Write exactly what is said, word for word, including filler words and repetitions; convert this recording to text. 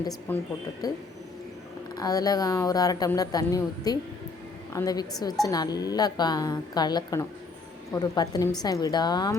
Spoon போட்டுட்டு அதில் ஒரு அரை டம்ளர் தண்ணி ஊற்றி அந்த விக்ஸ் வச்சு நல்லா க கலக்கணும். ஒரு பத்து நிமிஷம் விடாமல்.